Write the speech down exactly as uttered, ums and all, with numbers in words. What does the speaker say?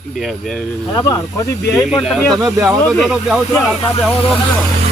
બે બે. બરાબર, હરખોથી બે પણ તમે તમે બેહો તો જો તો બેહો છો, હરખા બેહો તો.